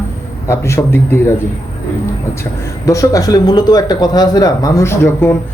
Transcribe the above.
আপনি সব দিক দিয়ে রাজি। আচ্ছা দর্শক, আসলে মূলত একটা কথা আছে না, মানুষ যখন